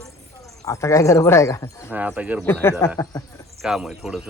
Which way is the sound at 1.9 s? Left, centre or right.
Right.